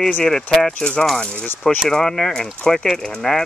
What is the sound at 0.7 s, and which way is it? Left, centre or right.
Speech, left.